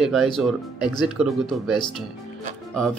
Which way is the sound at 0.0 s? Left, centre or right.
Centre.